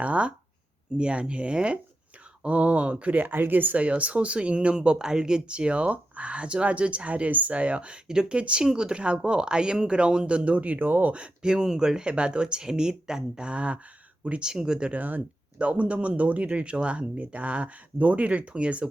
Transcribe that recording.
미안해. 그래, 알겠어요. 소수 읽는 법 알겠지요? 아주 아주 잘했어요. 이렇게 친구들하고 I am ground 놀이로 배운 걸 해봐도 재미있단다. 우리 친구들은 너무너무 놀이를 좋아합니다. 놀이를 통해서.